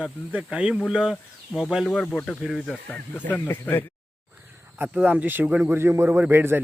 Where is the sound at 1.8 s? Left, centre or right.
Centre.